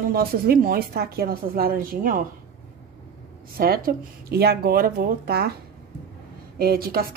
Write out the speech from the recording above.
Nossos limões, tá aqui as nossas laranjinhas, ó. Certo? E agora vou tá descascando.